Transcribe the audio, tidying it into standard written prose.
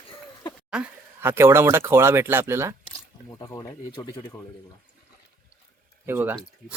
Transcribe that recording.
हा केवढा मोठा खवळा भेटला आपल्याला. मोठा खवळा आहे, हे छोटे छोटे खवळे आहेत बघा. हे बघा.